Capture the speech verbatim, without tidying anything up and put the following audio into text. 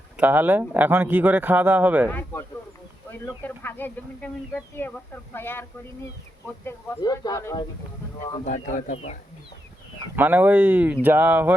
তাহলে এখন কি করে খাওয়া দাওয়া হবে? আর কি করবো? ওই লোকের ভাগে জমি টমিন করতে এবছর ভয় আর করিনি, প্রত্যেক বছর জলে। মানে ওই যা হয়।